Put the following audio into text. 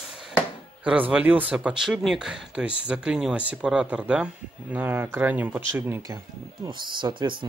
Развалился подшипник, то есть заклинило сепаратор, да, на крайнем подшипнике. Ну, соответственно,